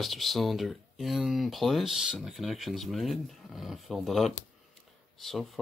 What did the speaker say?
Master cylinder in place and the connections made. Filled it up. So far.